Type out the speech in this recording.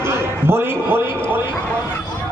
বলি।